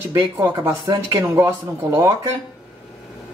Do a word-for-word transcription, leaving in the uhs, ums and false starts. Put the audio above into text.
De bacon coloca bastante, quem não gosta não coloca.